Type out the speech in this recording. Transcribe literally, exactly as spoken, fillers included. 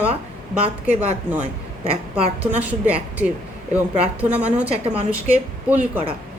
বাতকে বাত নয়। প্রার্থনা should be active এবং প্রার্থনা মানে হচ্ছে একটা মানুষকে পুল করা।